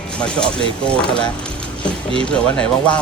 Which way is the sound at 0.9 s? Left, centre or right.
Centre.